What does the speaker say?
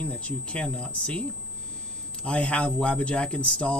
That you cannot see. I have Wabbajack installed.